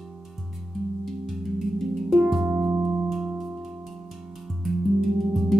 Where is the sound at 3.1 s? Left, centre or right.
Centre.